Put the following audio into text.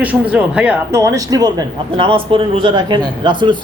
শুনতে চাবো ভাইয়া, আপনি অনেস্টলি বলবেন, আপনি নামাজ পড়েন, রোজা রাখেন, রাসূলের।